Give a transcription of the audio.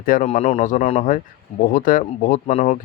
এতিয়া আৰু মানুহ নজনা নহয়, বহুতে বহুত মানুহক।